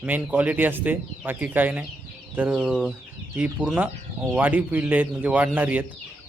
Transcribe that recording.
Main quality असते, बाकी काही नाही. तर ही पूर्ण वाढीव पिल्ले आहेत, म्हणजे वाढणारी आहेत.